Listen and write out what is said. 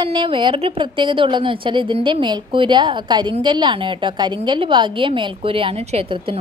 തന്നെ വേറൊരു പ്രത്യേകത ഉള്ളതെന്ന് വെച്ചാൽ ഇതിന്റെ മേൽക്കൂര കരിങ്കല്ലാണ് കേട്ടോ. കരിങ്കല്ല് പാകിയ മേൽക്കൂരയാണ് ക്ഷേത്രത്തിന്.